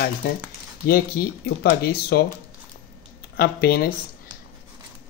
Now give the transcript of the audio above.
Né? E aqui eu paguei só apenas